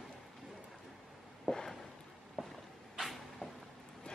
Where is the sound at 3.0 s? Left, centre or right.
Centre.